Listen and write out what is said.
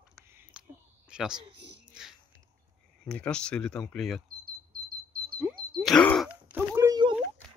Сейчас. Мне кажется, или там клюет? Там клюет!